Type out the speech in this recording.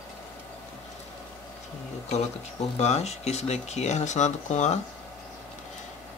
Eu coloco aqui por baixo, que isso daqui é relacionado com a